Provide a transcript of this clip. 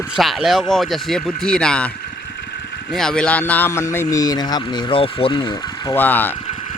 สระแล้วก็จะเสียพื้นที่นา เนี่ยเวลาน้ำมันไม่มีนะครับ นี่รอฝนนี่เพราะว่า